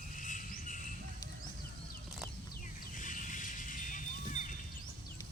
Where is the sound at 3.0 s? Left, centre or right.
Left.